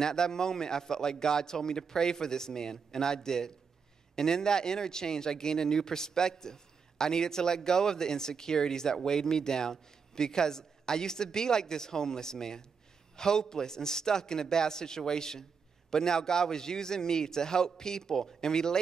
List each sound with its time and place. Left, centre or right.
0.0 s speech: left